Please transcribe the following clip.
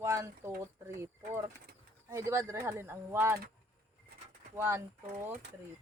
1, 2, 3, 4. Ay, di ba, dire halin ang 1. 1, 2, 3,